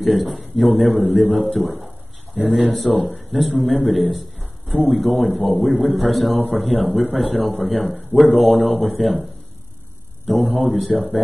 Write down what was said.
Because you'll never live up to it. Amen. So let's remember this. Who we going for? We're pressing on for him. We're pressing on for him. We're going on with him. Don't hold yourself back.